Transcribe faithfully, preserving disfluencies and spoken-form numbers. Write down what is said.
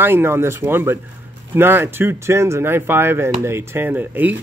Nine on this one, but nine, two tens, a nine five, and a ten and eight.